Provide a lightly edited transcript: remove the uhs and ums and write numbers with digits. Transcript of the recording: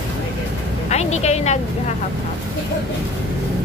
Ay, hindi kayo nag-half-half.